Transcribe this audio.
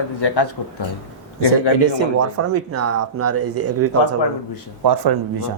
যে কাজ করতে হয়। এটা হচ্ছে ওয়ার্ক পারমিট না আপনার এই যে agriculture permit visa. Work permit visa.